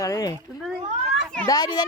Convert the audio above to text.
ഇതാര്?